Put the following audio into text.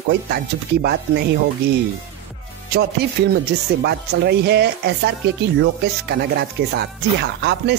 कोई ताज्जुब की बात नहीं होगी। चौथी फिल्म जिससे बात चल रही है SRK की लोकेश कनगराज के साथ। जी हाँ, आपने